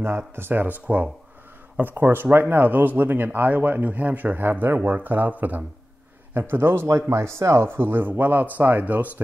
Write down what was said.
Not the status quo. Of course, right now, those living in Iowa and New Hampshire have their work cut out for them. And for those like myself who live well outside those states,